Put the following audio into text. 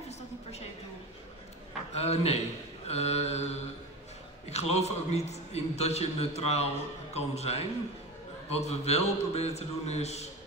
Of is dat niet per se het doel? Nee. Ik geloof ook niet in dat je neutraal kan zijn. Wat we wel proberen te doen is.